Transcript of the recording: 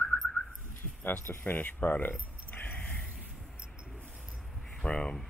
That's the finished product from